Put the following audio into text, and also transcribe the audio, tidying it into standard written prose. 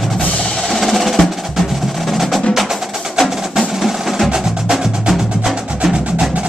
(no speech)